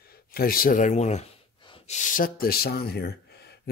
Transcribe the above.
Like I said, I want to set this on here.